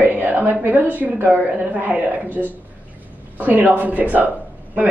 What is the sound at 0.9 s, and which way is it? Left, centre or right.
Speech, right.